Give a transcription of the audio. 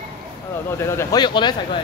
Hello，多謝多謝，可以我哋一齊過嚟。